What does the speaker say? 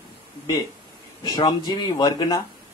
2. શ્રમજીવી વર્ગના.